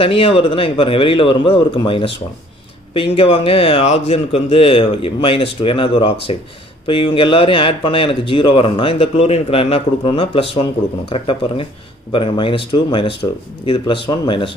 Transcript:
தனியாக வருதுன்னா இங்கே பாருங்கள், வெளியில் வரும்போது அவருக்கு -1. இப்போ இங்கே வாங்க, ஆக்சிஜனுக்கு வந்து -2, ஏன்னா அது ஒரு ஆக்சைடு. இப்போ இவங்க எல்லாரையும் ஆட் பண்ணால் எனக்கு 0 வரணும்னா இந்த குளோரினுக்கு நான் என்ன கொடுக்கணும்னா +1 கொடுக்கணும். கரெக்டாக பாருங்கள், பாருங்கள் -2 -2, இது +1 -1.